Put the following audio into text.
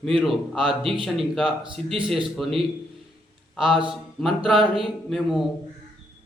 మీరు ఆ దీక్షని ఇంకా సిద్ధి చేసుకొని ఆ మంత్రాన్ని మేము.